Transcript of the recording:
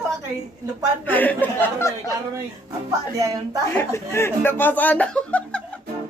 Kay lupad na. Klaro na, klaro na. Apa di ayon ta. Napasana.